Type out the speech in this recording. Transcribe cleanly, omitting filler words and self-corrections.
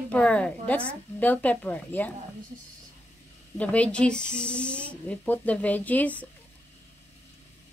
Pepper. That's bell pepper. Yeah. This is the veggies. We put the veggies.